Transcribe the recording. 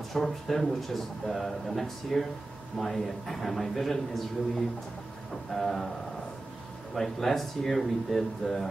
Short term, which is the next year, my vision is really like last year we did.